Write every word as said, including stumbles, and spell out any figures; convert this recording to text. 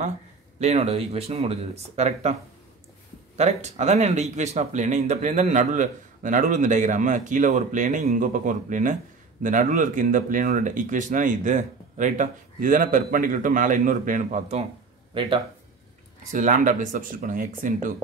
பிளேனோட equation முடிஞ்சது. கரெக்டாக? Correct. அதானே என்னோட equation of plane. இந்த பிளேன் தானே நடுவில், அந்த நடுவில் இந்த டயக்ராமு, கீழே ஒரு பிளேனு, இங்கே பக்கம் ஒரு பிளேனு, இந்த நடுவில் இருக்க இந்த பிளேனோட ஈக்குவேஷன் தானே இது, ரைட்டா? இதுதானே பெர்பெண்டிகுலர் டு மேலே இன்னொரு பிளேனு பார்த்தோம், ரைட்டா? ஸோ லேம்டா அப்படியே சப்ஸ்டியூட் பண்ணுங்க. X into.